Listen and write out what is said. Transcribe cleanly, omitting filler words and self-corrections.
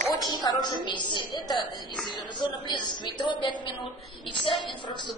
Очень хорошем месте. Это зона близости метро 5 минут и вся инфраструктура.